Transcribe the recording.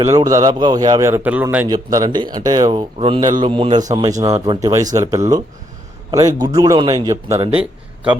పిల్లలు కూడా దాదాపుగా ఒక 50-60 పిల్లలు ఉన్నాయని చెప్తున్నారండి. అంటే 2 నెలలు 3 నెలలు సంబంధించినటువంటి వయసు గల పిల్లలు. అలాగే గుడ్లు కూడా ఉన్నాయని చెప్తున్నారండి. కాబట్టి.